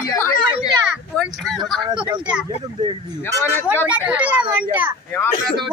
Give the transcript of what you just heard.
यहाँ पे तो।